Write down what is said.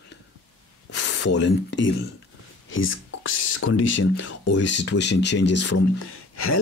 Fallen ill. His condition or his situation changes from